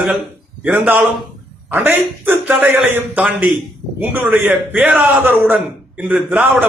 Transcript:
இருந்தாலும் அனைத்து தடைகளையும் தாண்டி உங்களுடைய பேராதரவுடன் இன்று திராவிட